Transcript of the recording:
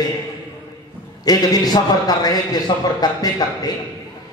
एक दिन सफर कर रहे थे, सफर करते करते।